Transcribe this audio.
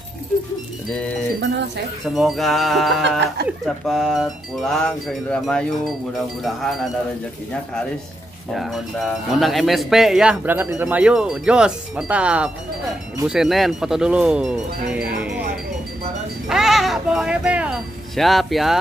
Jadi semoga cepat pulang ke Indramayu, mudah-mudahan ada rezekinya Karis. Ya. Mengundang MSP ya, berangkat Indramayu. Jos, mantap. Ibu Senen foto dulu. Nih. Ah, bawa ebel. Siap ya.